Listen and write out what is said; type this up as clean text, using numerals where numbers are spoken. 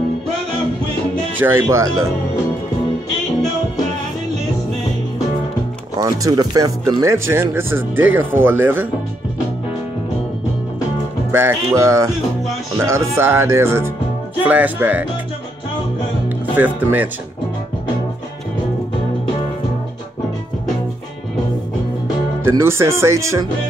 Jerry Butler. On to the fifth dimension. This is Digging for a Living. Back on the other side, there's a flashback. Fifth dimension. The New Sensation.